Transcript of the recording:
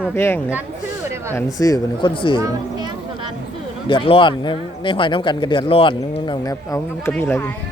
แพงนะ ดันซื้อได้บ่ อันซื้อบัดนี้คนซื้อ แพงก็ดันซื้อ เดือดร้อนนะในห้อยน้ำกันก็เดือดร้อนนะครับเอามันก็มีอะไร